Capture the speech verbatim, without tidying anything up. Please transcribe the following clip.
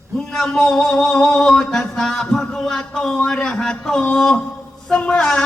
นะโมตัสสะภะคะวะโตอะระหะโต สัมมา